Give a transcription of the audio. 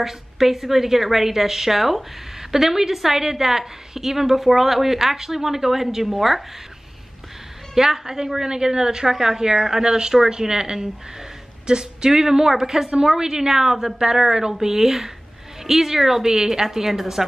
Basically to get it ready to show. But then we decided that even before all that, we actually want to go ahead and do more. Yeah, I think we're gonna get another truck out here, another storage unit, and just do even more, because the more we do now, the better it'll be, easier it'll be at the end of the summer.